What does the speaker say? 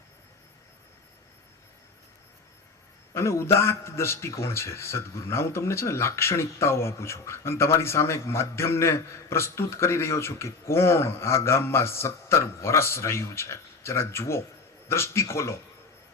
અને ઉદાત્ત દ્રષ્ટિકોણ છે સદગુરુના. હું તમને છે ને લાક્ષણિકતાઓ આપું છું અને તમારી સામે એક માધ્યમને પ્રસ્તુત કરી રહ્યો છું કે કોણ આ ગામમાં 17 વર્ષ રહ્યું છે. જરા જુઓ, દ્રષ્ટિ ખોલો.